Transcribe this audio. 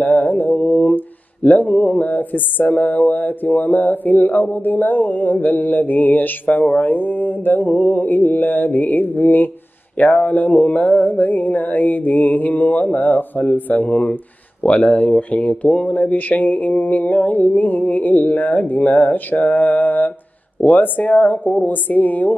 نوم. له ما في السماوات وما في الأرض، من ذا الذي يشفع عنده إلا بإذنه، يعلم ما بين أيديهم وما خلفهم، ولا يحيطون بشيء من علمه إلا بما شاء. وسع كرسيه.